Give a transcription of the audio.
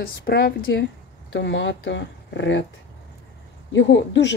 Справді Tomato Red. Його дуже